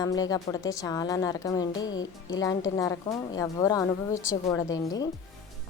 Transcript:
ఫ్యామిలీగా పుడితే చాలా నరకం అండి. ఇలాంటి నరకం ఎవ్వరూ అనుభవించకూడదండి.